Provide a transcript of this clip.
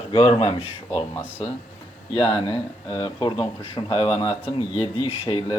Görmemiş olması. Yani kurdun, kuşun, hayvanatın yediği şeyleri.